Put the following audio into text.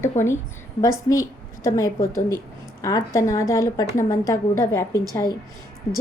అంటుకొని భస్మీకృతమైపోతుంది. ఆర్తనాదాలు పట్నమంతా కూడా వ్యాపించాయి.